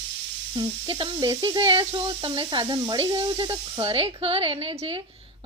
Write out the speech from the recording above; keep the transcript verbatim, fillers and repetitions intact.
કે તમે બેસી ગયા છો, તમને સાધન મળી ગયું છે, તો ખરેખર એને જે.